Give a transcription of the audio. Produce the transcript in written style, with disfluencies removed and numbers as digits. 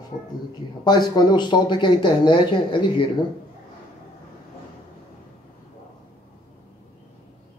Aqui. Rapaz, quando eu solto aqui a internet é ligeiro, viu?